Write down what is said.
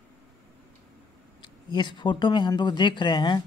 इस फोटो में हम लोग देख रहे हैं।